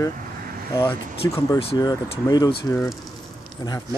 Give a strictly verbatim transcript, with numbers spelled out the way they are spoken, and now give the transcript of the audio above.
Uh, I got cucumbers here, I got tomatoes here, and I have